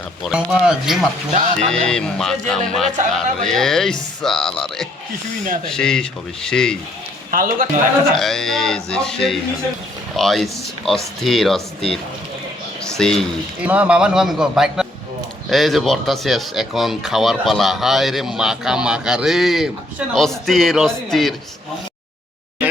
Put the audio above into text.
পরে। Ba je matro. সেই মাখা মাখা রে সালা রে, সেই হবে সেই। এই যে সেই অস্থির অস্থির সেই। Mama nunga miko bike. এই যে ভর্তা শেষ, এখন খাওয়ার পালা। হায় রে মাখা মাখা রে, অস্থির অস্থির।